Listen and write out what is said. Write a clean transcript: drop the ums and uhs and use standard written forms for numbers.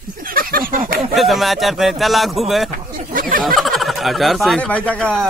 इस समय आचार संहिता लागू है। आचार संहिता।